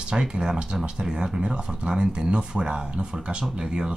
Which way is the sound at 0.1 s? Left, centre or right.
Centre.